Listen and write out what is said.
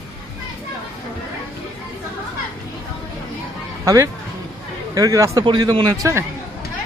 হাবিব, এবার কি রাস্তা পরিচিত মনে হচ্ছে?